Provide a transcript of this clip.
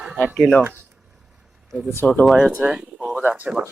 1 kilo. এই যে ছোট ভাই আছে, ও যাচ্ছে।